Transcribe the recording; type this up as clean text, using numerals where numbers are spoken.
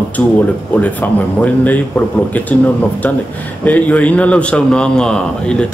Autu o le faamoemoe lenei po o le poloketi lenei o le nofotane. E ioeina lau saunoaga i le.